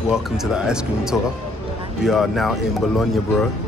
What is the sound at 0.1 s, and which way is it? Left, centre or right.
Speech, centre.